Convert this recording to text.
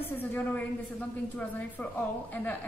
This is a general reading. This is not going to resonate for all, and the